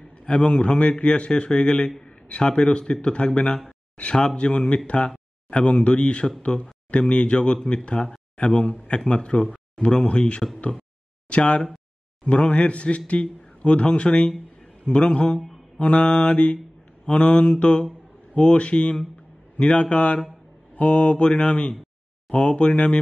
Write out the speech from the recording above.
এবং ভ্রমের ক্রিয়া শেষ হয়ে গেলে সাপের অস্তিত্ব থাকবে না। সাপ যেমন মিথ্যা এবং দড়ি সত্য, তেমনি জগৎ মিথ্যা এবং একমাত্র ব্রহ্মই সত্য। 4, ব্রহ্মের সৃষ্টি ও ধ্বংস নেই। ব্রহ্ম অনাদি, অনন্ত, অসীম, নিরাকার, অপরিণামী। অপরিণামী।